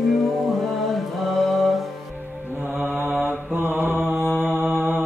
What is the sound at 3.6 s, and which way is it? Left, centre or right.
Mantra, right.